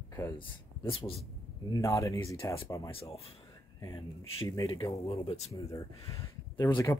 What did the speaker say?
Because this was not an easy task by myself, and she made it go a little bit smoother. There was a couple.